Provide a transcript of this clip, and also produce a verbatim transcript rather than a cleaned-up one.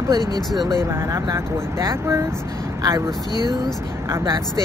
Putting into the ley line. I'm not going backwards. I refuse. I'm not staying.